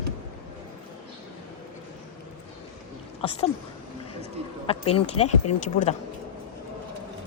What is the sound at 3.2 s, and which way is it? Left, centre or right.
Speech, centre.